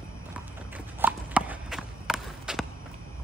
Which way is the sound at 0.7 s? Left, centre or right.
Centre.